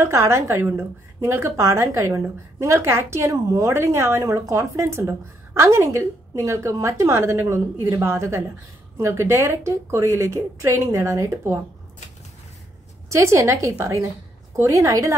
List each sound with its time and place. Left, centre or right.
0.0 s speech: right
13.1 s speech: right